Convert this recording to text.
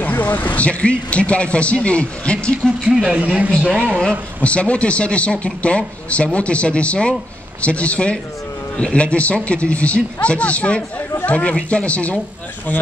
Circuit qui paraît facile, et les petits coups de cul là, il est usant, hein. Ça monte et ça descend tout le temps, ça monte et ça descend. Satisfait? La descente qui était difficile, satisfait? Première victoire de la saison.